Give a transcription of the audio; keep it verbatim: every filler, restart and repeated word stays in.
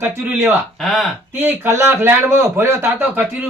કચરું લેવા. હા. તે કલાક લાઈનમાં ઉભો રહ્યો, તાર તો કચરું.